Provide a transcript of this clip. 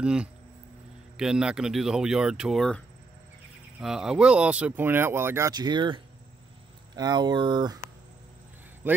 Again, not going to do the whole yard tour. I will also point out while I got you here, our